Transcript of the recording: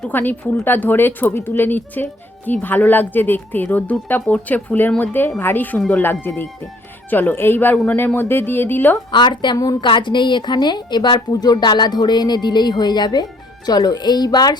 একটুখানি ফুলটা ধরে ছবি তুলে নিচ্ছে, কি ভালো লাগছে দেখতে। রোদ্দুরটা পড়ছে ফুলের মধ্যে, ভারী সুন্দর লাগছে দেখতে। চলো এইবার উনুনের মধ্যে দিয়ে দিল, আর তেমন কাজ নেই এখানে। এবার পুজোর ডালা ধরে এনে দিলেই হয়ে যাবে। চলো এইবার।